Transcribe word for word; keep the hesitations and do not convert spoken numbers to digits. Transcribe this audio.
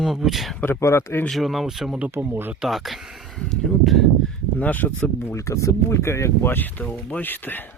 Мабуть, препарат Енжіо нам у цьому допоможе. Так, і от наша цибулька. Цибулька, як бачите, о, бачите,